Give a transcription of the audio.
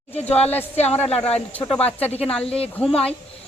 যে জল আসছে, আমরা ছোট বাচ্চা দিকে নাড়লে ঘুমাই।